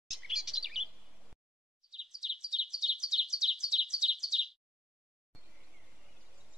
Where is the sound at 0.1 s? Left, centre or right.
Centre.